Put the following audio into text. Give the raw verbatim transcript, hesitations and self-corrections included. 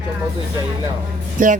แจกอีกแล้ว แจก